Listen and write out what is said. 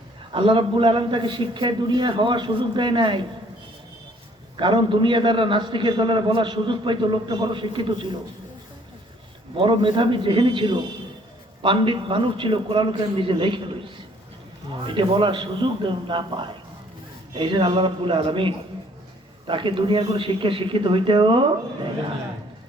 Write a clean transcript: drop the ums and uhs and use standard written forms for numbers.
আল্লাহ রাব্বুল আলামিন তাকে শিক্ষায় দুনিয়া হওয়ার সুযোগ দেয় নাই, কারণ দুনিয়াদাররা নাস্তিকের দলেরা বলার সুযোগ পাইতো লোকটা বড় শিক্ষিত ছিল, বড় মেধাবী জেহেনি ছিল, পাণ্ডিত মানুষ ছিল, কোরআন কারীম নিজে লেখে লইছে, এটা বলার সুযোগ যেন না পায়। এই জন্য আল্লাহ রাব্বুল আলামিন তাকে দুনিয়ার কোনো শিক্ষা শিক্ষিত হইতেও দেয় না।